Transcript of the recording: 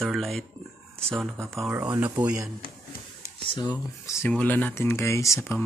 Light. So naka power on na po yan. So simulan natin guys sa